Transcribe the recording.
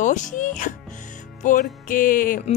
Doshi, porque